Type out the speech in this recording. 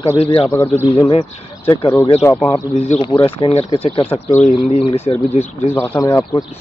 कभी भी आप अगर जो वीज़े में चेक करोगे तो आप वहाँ पे वीज़े को पूरा स्कैन करके चेक कर सकते हो, हिंदी, इंग्लिश, अरबी, जिस जिस भाषा में आपको।